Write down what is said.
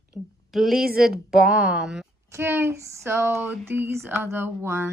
Blizzard Bomb. Okay, so these are the ones.